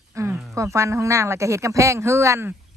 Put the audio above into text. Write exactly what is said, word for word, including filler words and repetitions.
อืมความฝันของนางแล้วก็เฮ็ดกำแพงเฮือน